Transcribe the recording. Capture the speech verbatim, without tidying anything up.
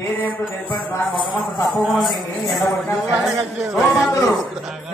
పేరేమిటో తెలుపండి సార్. ముఖమంతా తప్పకుండా ఉంది. ఎండ కొట్టినా. ఓ పంతులు.